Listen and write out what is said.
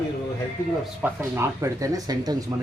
మీరు helping verbs పక్కన not పెడితేనే సెంటెన్స్ మనకి.